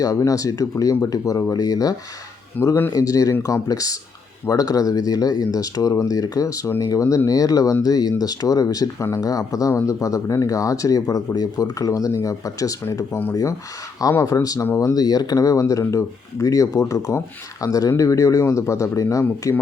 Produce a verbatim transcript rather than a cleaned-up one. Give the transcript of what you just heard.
Avinashi to Puliyampatti போகிற வழியில் Murugan engineering complex வடக்கு ரத வீதியில் இந்த ஸ்டோர் வந்து இருக்குது. ஸோ நீங்கள் வந்து நேரில் வந்து இந்த ஸ்டோரை விசிட் பண்ணுங்கள். அப்போ தான் வந்து பார்த்தோம் அப்படின்னா நீங்கள் ஆச்சரியப்படக்கூடிய பொருட்கள் வந்து நீங்கள் பர்ச்சேஸ் பண்ணிட்டு போக முடியும். ஆமாம் ஃப்ரெண்ட்ஸ், நம்ம வந்து ஏற்கனவே வந்து ரெண்டு வீடியோ போட்டிருக்கோம். அந்த ரெண்டு வீடியோலையும் வந்து பார்த்தோம் அப்படின்னா முக்கியமான.